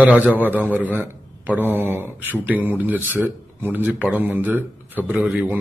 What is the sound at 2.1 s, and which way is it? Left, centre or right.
A man's voice, right.